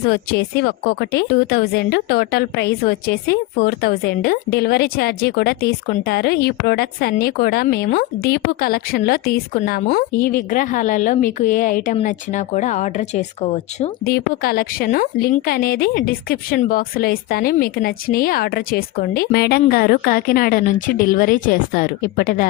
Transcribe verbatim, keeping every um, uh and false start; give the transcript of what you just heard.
వచ్చేసి ఒక్కొక్కటి two thousand, total price వచ్చేసి four thousand. Delivery charge కూడా తీసుకుంటారు. ఈ ప్రొడక్ట్స్ అన్ని కూడా మేము దీపు కలెక్షన్ లో తీసుకున్నాము. ఈ విగ్రహాలలో మీకు ఏ ఐటెం నచ్చినా కూడా ఆర్డర్ చేసుకోవచ్చు. దీపు కలెక్షన్ లింక్ అనేది డిస్క్రిప్షన్ బాక్స్ లో ఇస్తాను. మీకు నచ్చినవి ఆర్డర్ చేసుకోండి. మేడం గారు కాకినాడ నుంచి డెలివరీ చేస్తారు. ఇప్పటిదాకా.